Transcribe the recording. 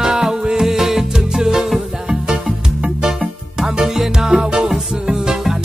Nawe tontola Ambuye nawonso.